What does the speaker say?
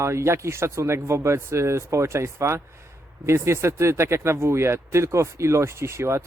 Jakiś szacunek wobec społeczeństwa. Więc niestety, tak jak nawołuję, tylko w ilości siła.